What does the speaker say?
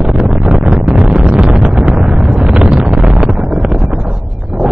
(no speech)